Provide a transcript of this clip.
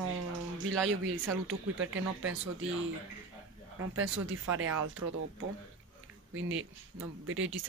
Io vi saluto qui perché non penso di fare altro dopo, quindi non vi registro.